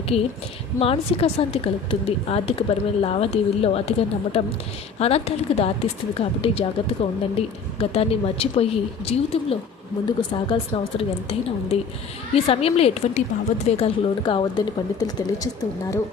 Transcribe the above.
మానసిక శాంతి కలుగుతుంది. ఆర్థికపరమైన లావాదేవీల్లో అతిగా నమ్మటం అనర్థాలకు దారితీస్తుంది కాబట్టి జాగ్రత్తగా ఉండండి. గతాన్ని మర్చిపోయి జీవితంలో ముందుకు సాగాల్సిన అవసరం ఎంతైనా ఉంది. ఈ సమయంలో ఎటువంటి భావోద్వేగాలకు లోను కావద్దని పండితులు తెలియజేస్తూ ఉన్నారు.